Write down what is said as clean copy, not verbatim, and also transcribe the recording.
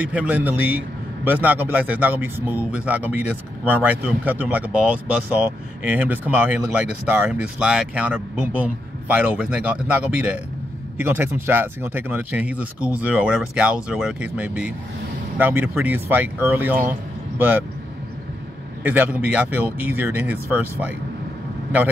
Pimblett in the league, but it's not gonna be like that. It's not gonna be smooth. It's not gonna be just run right through him, cut through him like a boss, buzzsaw, and him just come out here and look like the star. Him just slide, counter, boom, boom, fight over. It's not gonna be that. He's gonna take some shots. He's gonna take it on the chin. He's a scoozer or whatever, scouser or whatever the case may be. Not gonna be the prettiest fight early on, but it's definitely gonna be, I feel, easier than his first fight. Now,